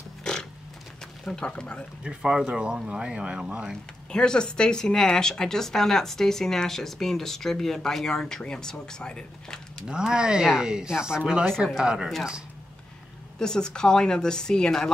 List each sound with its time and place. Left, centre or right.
0.2 s pig: centre
1.2 s speech: centre
2.0 s speech: centre
4.1 s speech: centre
9.8 s speech: centre
13.4 s speech: centre